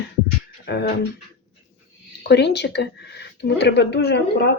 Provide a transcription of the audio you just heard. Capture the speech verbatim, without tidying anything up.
е, корінчики, тому треба дуже акуратно.